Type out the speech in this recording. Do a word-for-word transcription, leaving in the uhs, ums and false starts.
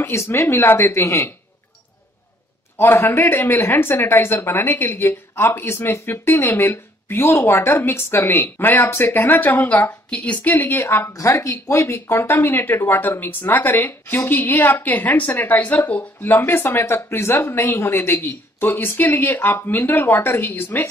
इसमें मिला देते हैं। और सौ M L hand sanitiser बनाने के लिए आप इसमें पंद्रह M L pure water mix कर लें। मैं आपसे कहना चाहूंगा कि इसके लिए आप घर की कोई भी contaminated water mix ना करें, क्योंकि ये आपके हैंड सैनिटाइजर को लंबे समय तक प्रिजर्व नहीं होने देगी। तो इसके लिए आप मिनरल वाटर ही इसमें।